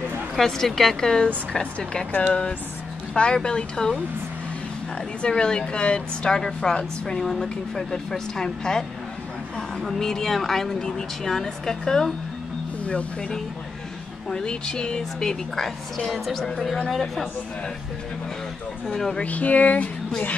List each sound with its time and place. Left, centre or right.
0.4 s a woman's voice: centre
2.1 s speech: left
3.2 s a woman's voice: centre
5.3 s a woman's voice: centre
14.3 s a woman's voice: centre
18.9 s a woman's voice: centre
19.1 s speech: left